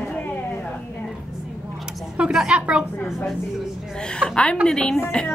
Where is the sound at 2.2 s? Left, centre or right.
Right.